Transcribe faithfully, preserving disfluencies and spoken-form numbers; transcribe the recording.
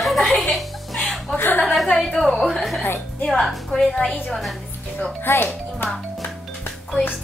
大人な回答を。はい。ではこれが以上なんですけど、はい、今恋して。